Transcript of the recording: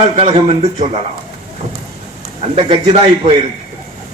கழகம் என்று சொல்லலாம். அந்த கட்சி தான் இப்போ இருக்கு.